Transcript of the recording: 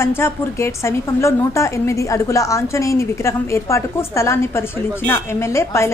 ఖంజాపూర్ gate సమీపంలో 108 అడుగుల ఆంజనేయుని విగ్రహం ఏర్పాటుకు స్థలాన్ని పరిశీలించిన ఎమ్మెల్యే పైల.